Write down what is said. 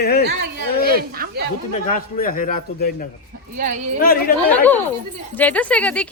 দু তিনটা গাছ লইয়া হেরা তো দেয় না। যাইতেছে গা দেখি।